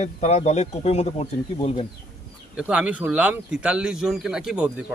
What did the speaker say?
তারা দলের কোপের মধ্যে পড়ছেন, কি বলবেন? দেখো, আমি শুনলাম 43 জনকে নাকি বদলি।